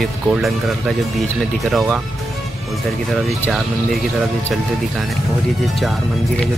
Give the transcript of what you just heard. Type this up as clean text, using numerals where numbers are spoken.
Golden colour का जो बीच में दिख रहा होगा उधर की तरफ ये चार मंदिर की तरफ ये चलते दिखाने। और ये जो चार मंदिर है जो।